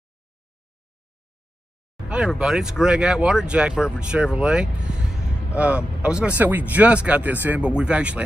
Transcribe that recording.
Hi everybody, it's Greg Atwater at Jack Burford Chevrolet. I was going to say we just got this in, but we've actually